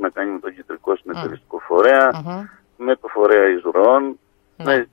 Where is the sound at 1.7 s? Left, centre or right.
Right.